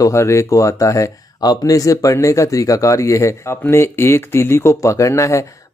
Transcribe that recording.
तो हर एक को आता है। आपने इसे पढ़ने का तरीकाकार ये है, आपने एक तीली को पकड़ना है।